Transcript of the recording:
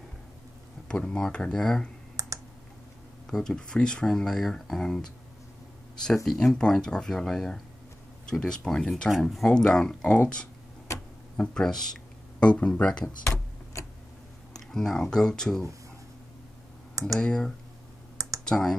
Put a marker there. Go to the freeze frame layer and set the endpoint of your layer to this point in time. Hold down Alt and press open bracket. Now go to layer, time.